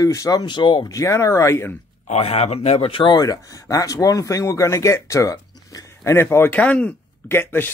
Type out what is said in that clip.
Do some sort of generating. I haven't never tried it. That's one thing we're going to get to it. And if I can get this